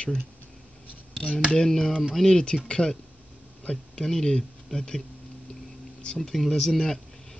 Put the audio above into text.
And then I needed to cut, like I needed, I think, something less than that.